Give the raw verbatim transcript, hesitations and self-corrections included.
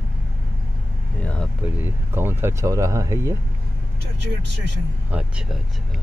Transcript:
यहाँ पर ये कौन सा चौराहा है ये? चर्चगेट स्टेशन। अच्छा अच्छा।